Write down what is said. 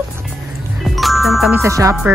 Dito kami sa shopper.